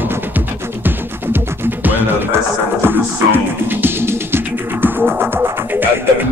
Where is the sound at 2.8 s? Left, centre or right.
Right.